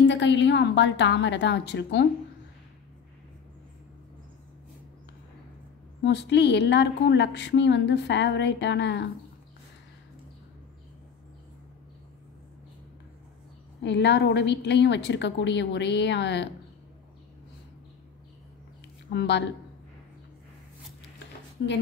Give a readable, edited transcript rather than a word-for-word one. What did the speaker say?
இந்த கையிலையும் அம்பாள் தாமரை தான் வச்சுருக்கோம். மோஸ்ட்லி எல்லாருக்கும் லக்ஷ்மி வந்து ஃபேவரேட்டான, எல்லாரோட வீட்லேயும் வச்சுருக்கக்கூடிய ஒரே அம்பாள். இங்கே.